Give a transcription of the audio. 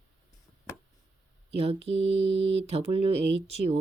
여기 WHO.